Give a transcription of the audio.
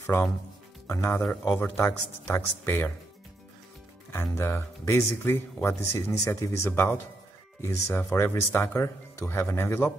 from another overtaxed taxpayer. And basically what this initiative is about is for every stacker to have an envelope.